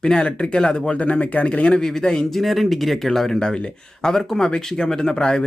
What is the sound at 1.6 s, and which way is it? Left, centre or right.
Speech, centre.